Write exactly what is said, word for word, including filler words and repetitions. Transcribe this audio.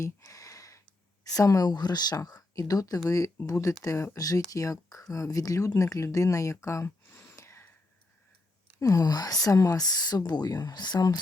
Саме у грошах. І доти ви будете жити як відлюдник, людина, яка, ну, сама з собою, сам.